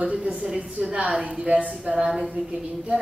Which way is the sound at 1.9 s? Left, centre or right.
Centre.